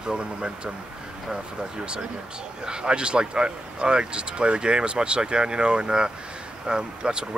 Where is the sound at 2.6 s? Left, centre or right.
Right.